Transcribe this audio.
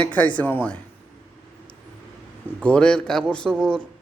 খাইছে মামায়। ঘরের কাপড় চোপড়।